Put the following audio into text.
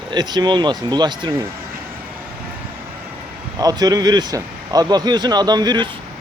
Etkim olmasın, bulaştırmıyor. Atıyorum virüsten. Abi bakıyorsun adam virüs.